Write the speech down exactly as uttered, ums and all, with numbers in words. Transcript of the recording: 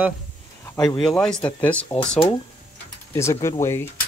I realized that this also is a good way.